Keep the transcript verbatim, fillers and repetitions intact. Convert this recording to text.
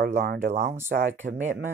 Are learned alongside commitment.